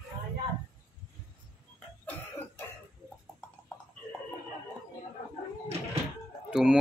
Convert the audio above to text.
Tus muam.